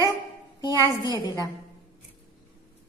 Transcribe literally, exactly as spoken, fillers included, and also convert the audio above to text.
পেঁয়াজ দিয়ে দিলাম।